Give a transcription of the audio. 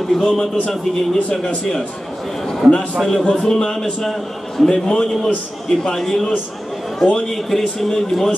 Επιδόματος ανθυγιεινής εργασίας. Να στελεχωθούν άμεσα με μόνιμους υπαλλήλους όλοι οι κρίσιμοι δημόσιοι.